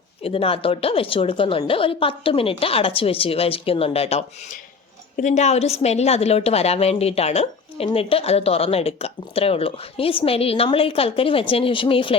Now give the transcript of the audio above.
ഇതിനകത്തോട്ട് വെച്ച് കൊടുക്കുന്നുണ്ട്. ഒരു 10 മിനിറ്റ് അടച്ച് വെക്കുന്നുണ്ട് കേട്ടോ. ഇതിന്റെ ആ ഒരു സ്മെല്ല് അതിലോട്ട് വരാൻ വേണ്ടിയിട്ടാണ്. എന്നിട്ട് അത് തുറന്നെടുക്കുക, ഇത്രയേ ഉള്ളൂ. ഈ സ്മെല്ല് നമ്മൾ ഈ കൽക്കരി വെച്ചതിന് ശേഷം ഈ